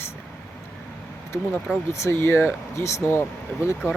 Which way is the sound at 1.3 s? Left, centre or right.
Left.